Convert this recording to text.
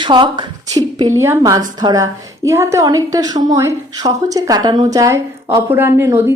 শখ ছিপ ফেলিয়া মাছ ধরা। ইহাতে অনেকটা সময় সহজে কাটানো যায়। অপরাহ্নে নদী।